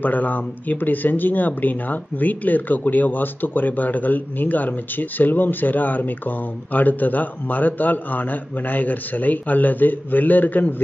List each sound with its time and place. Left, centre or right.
0.0 s speech: left